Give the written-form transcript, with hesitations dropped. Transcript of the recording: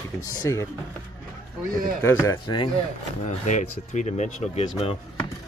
You can see it. Oh, yeah. If it does that thing. Yeah. Well, there, it's a three-dimensional gizmo.